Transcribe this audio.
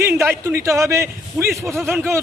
দায়িত্ব নিতে হবে, পুলিশ প্রশাসনকেও।